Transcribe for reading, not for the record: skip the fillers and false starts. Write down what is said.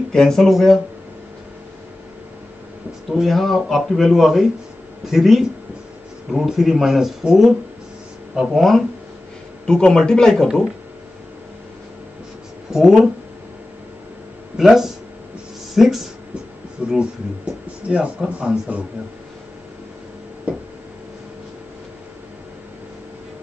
Cancel हो गया, तो यहाँ आपकी वैल्यू आ गई 3 √3 माइनस 4 अपॉन 2 का मल्टीप्लाई कर दो, 4 प्लस 6 √3, ये आपका आंसर हो गया।